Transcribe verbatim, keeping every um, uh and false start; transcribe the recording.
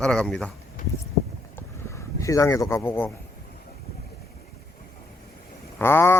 따라갑니다. 시장에도 가보고. 아.